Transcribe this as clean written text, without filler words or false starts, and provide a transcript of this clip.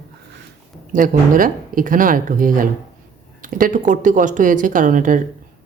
দেখো বন্ধুরা, এখানেও আরেকটা হয়ে গেল। এটা একটু করতে কষ্ট হয়েছে, কারণ এটার